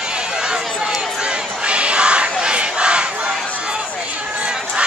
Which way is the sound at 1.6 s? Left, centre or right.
Right.